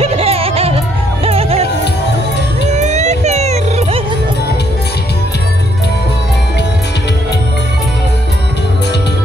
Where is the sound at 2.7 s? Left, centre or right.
Right.